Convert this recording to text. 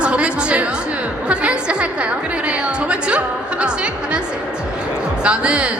점메추. 한 명씩 할까요? 그래요. 점메추? 한 명씩? 한 명씩. 나는.